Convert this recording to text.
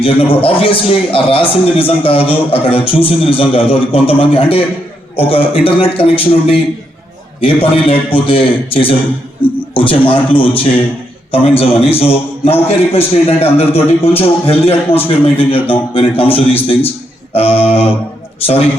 జరిగినప్పుడు ఆబ్వియస్లీ ఆ రాసింది నిజం కాదు, అక్కడ చూసింది నిజం కాదు. అది కొంతమంది అంటే ఒక ఇంటర్నెట్ కనెక్షన్ ఉండి ఏ పని లేకపోతే చేసే వచ్చే మాటలు, వచ్చే కమెంట్స్ అవని. సో నా ఒకే రిక్వెస్ట్ ఏంటంటే అందరితోటి కొంచెం healthy atmosphere maintain చేద్దాం when it comes to these things. Sorry.